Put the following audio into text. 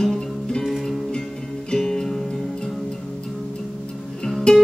(no speech)